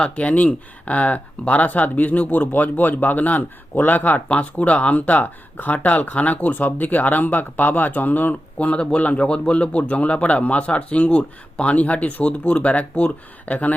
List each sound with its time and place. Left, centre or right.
0.0 s speech: left